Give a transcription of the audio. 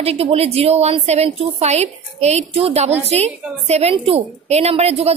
একটু বলি, 01725823372, এই নাম্বারে যোগাযোগ।